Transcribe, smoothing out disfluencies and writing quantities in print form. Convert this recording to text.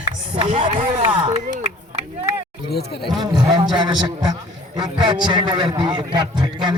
6 धावा. 3 धावांची आवश्यकता. एका चेंडूवरती एका फटक्याने.